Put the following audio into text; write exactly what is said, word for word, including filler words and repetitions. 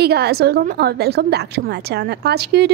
Guys, welcome और welcome back to my channel. आज की वीडियो।